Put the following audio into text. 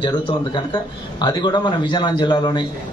జరుగుతుంది కనుక అది కూడా మన విజయనగరం జిల్లాలోనే.